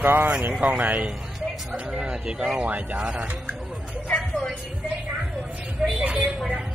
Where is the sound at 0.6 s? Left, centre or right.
Right.